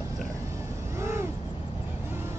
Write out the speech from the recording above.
There.